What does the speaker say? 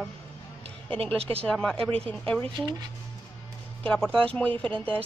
En inglés que se llama Everything Everything, que la portada es muy diferente a